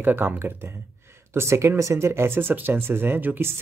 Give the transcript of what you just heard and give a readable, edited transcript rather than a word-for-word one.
का काम करते हैं। तो सेकेंड मैसेंजर ऐसे सब्सटेंसेस हैं जो कि।